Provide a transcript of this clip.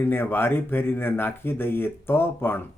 વારી ફેરીને નાખી દઈએ તો પણ.